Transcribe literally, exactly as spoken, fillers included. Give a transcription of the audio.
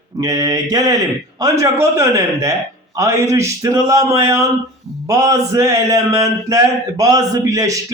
Ee, gelelim. Ancak o dönemde ayrıştırılamayan bazı elementler, bazı bileşikler.